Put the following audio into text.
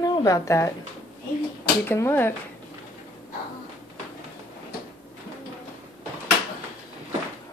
Know about that. Maybe. You can look. Oh.